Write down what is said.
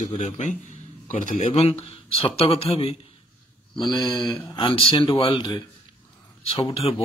କରିବା ପାଇଁ କରିଥିଲେ। ଏବଂ ସତ କଥା ବି, ମାନେ ଆନସିଏଣ୍ଟ ୱାର୍ଲଡରେ ସବୁଠାରୁ।